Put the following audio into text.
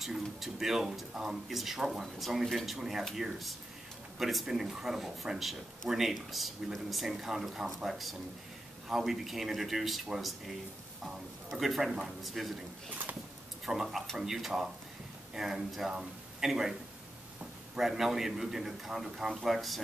To build is a short one. It's only been 2.5 years, but it's been an incredible friendship. We're neighbors. We live in the same condo complex, and how we became introduced was a good friend of mine was visiting from Utah. And anyway, Brad and Melanie had moved into the condo complex.